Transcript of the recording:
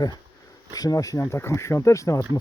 Przynosi nam taką świąteczną atmosferę.